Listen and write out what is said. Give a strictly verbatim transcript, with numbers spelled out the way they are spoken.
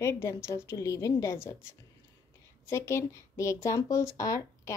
Themselves to live in deserts. Second, the examples are.